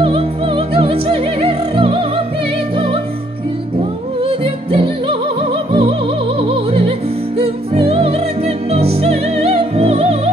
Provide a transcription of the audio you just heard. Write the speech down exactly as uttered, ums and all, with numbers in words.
Fugace e rapido, che il gaudio dell'amore è un fiore che nasce e muore.